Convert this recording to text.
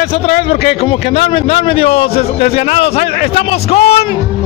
Otra vez porque como que andaban medio desganados. Estamos con...